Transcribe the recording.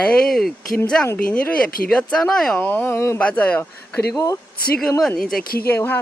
에이, 김장 비닐에 비볐잖아요. 맞아요. 그리고 지금은 이제 기계화.